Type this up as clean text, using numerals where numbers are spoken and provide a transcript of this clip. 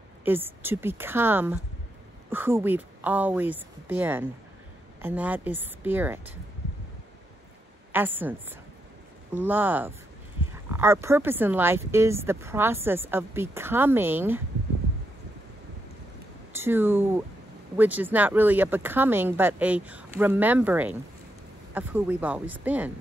Is to become who we've always been, and that is spirit, essence, love. Our purpose in life is the process of becoming to, which is not really a becoming, but a remembering of who we've always been.